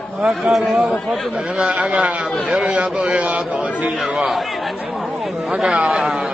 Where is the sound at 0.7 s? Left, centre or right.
Centre.